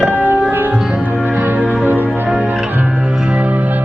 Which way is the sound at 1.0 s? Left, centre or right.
Right.